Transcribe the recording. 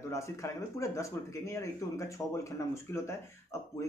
तो राशिद खान पूरे 10 बॉल फेंकेंगे यार, एक तो उनका 6 बॉल खेलना मुश्किल होता है, अब पूरे।